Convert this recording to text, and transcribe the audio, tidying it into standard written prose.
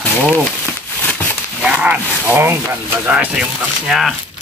Oh. Yan. Oh, ang ganda guys na yung box niya.